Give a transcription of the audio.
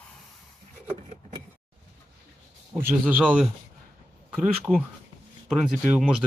Отже, зажали кришку. В принципі, ви можете.